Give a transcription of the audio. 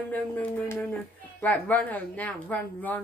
No, no, no, no, no, no. Right, run home now. Run, run.